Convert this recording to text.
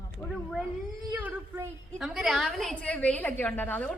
ഒരു വലിയൊരു പ്ലേറ്റ്. നമുക്ക് രാവിലെ ഇച്ചിരി വെയിലൊക്കെ ഉണ്ടായിരുന്നു, അതുകൊണ്ട്.